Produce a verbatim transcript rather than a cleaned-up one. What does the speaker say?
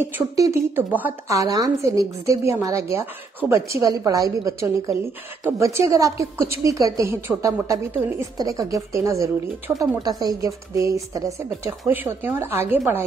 छुट्टी थी तो बहुत आराम से नेक्स्ट डे भी हमारा गया, खूब अच्छी वाली पढ़ाई भी बच्चों ने कर ली। तो बच्चे अगर आपके कुछ भी करते हैं छोटा मोटा भी, तो उन्हें इस तरह का गिफ्ट देना ज़रूरी है। छोटा मोटा सा ही गिफ्ट दें, इस तरह से बच्चे खुश होते हैं और आगे पढ़ाई।